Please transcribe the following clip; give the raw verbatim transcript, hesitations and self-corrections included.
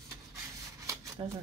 Doesn't